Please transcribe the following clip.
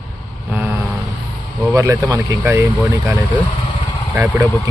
ఊబర్లో అయితే మనకి ఇంకా ఏం బోనీ కాలేదు. ర్యాపిడో బుకింగ్.